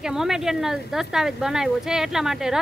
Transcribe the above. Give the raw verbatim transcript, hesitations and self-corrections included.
કે મોમેડિયનનો દસ્તાવેજ બનાવ્યો છે એટલા માટે.